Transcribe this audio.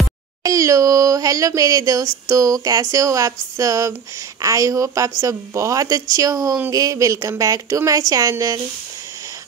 Hello hello मेरे दोस्तों, कैसे हो आप सब? I hope आप सब बहुत अच्छे होंगे। Welcome back to my channel.